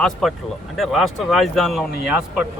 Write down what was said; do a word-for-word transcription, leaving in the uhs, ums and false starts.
హాస్పిటల్లో, అంటే రాష్ట్ర రాజధానిలో ఉన్న ఈ హాస్పిటల్.